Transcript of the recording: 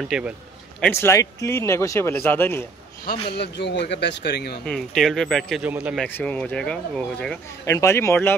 Table and slightly negotiable है, ज़्यादा नहीं है। हाँ, मतलब जो होएगा बेस्ट करेंगे हम। टेबल पे बैठ के जो मतलब मैक्सिमम हो जाएगा वो हो जाएगा। एंड पाजी मॉडल।